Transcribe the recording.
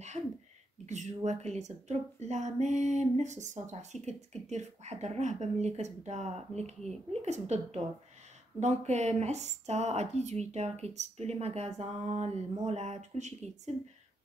الحرب، ديك الجواكه اللي تضرب la même نفس الصوت، عرفتي كدير فيك واحد الرهبة ملي كتبدا الدور. Donc مع 6 à 18 كيتسدوا les magasins، المولات، كلشي كيتسد.